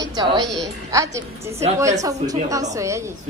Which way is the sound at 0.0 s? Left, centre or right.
Centre.